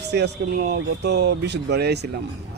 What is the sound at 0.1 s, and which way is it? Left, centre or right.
Speech, right.